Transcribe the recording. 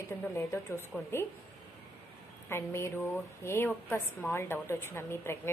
అవుతుందో లేదో చూసుకోండి. అండ్ మీరు ఏ ఒక్క స్మాల్ డౌట్ వచ్చినా మీ ప్రెగ్నెన్సీ.